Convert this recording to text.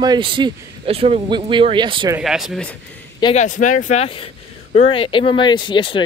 Mighty Sea is where we were yesterday, guys. Yeah, guys, matter of fact, we were at Avon by the Sea yesterday.